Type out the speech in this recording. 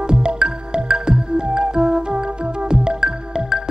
(no speech)